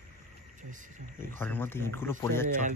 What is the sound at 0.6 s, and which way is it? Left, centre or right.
Speech, right.